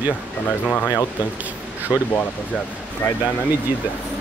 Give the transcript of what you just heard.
Pra nós não arranhar o tanque. Show de bola, rapaziada. Vai dar na medida.